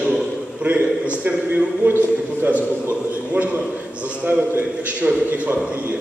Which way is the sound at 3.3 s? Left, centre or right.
Right.